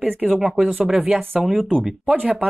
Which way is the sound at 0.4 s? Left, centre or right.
Centre.